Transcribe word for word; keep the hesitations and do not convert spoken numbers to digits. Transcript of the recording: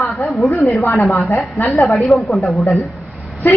முழு நிர்வாணமாக நல்ல வடிவம் கொண்ட உடல்.